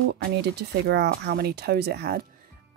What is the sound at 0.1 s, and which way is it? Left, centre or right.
Speech, right.